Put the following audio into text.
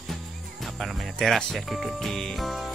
apa namanya teras ya, duduk di.